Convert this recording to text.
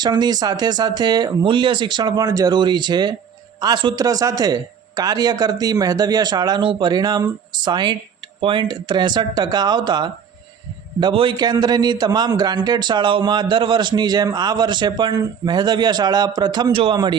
શિક્ષણની સાથે સાથે મૂલ્ય શિક્ષણ પણ જરૂરી છે. આ સૂત્ર સાથે કાર્ય કરતી મહેદવિયા શાળાનું પરિણામ 60.63% આવતા ડભોઈ કેન્દ્રની તમામ ગ્રાન્ટેડ શાળાઓમાં દર વર્ષની જેમ આ વર્ષે પણ મહેદવિયા શાળા પ્રથમ જોવા મળી.